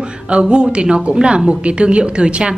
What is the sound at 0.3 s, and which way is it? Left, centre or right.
A woman's voice, right.